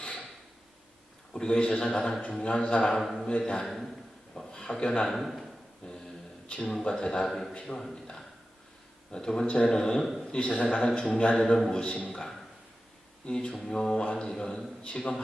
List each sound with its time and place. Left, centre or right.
0.0 s a sound: left
1.3 s a man's voice: centre
3.0 s a man's voice: centre
3.2 s a man's voice: centre
5.0 s a man's voice: centre
5.8 s a sound: left
6.7 s speech: centre
7.3 s a man's voice: centre
7.5 s speech: centre
9.1 s speech: centre
10.0 s a man's voice: centre
10.3 s a man's voice: left
12.1 s speech: centre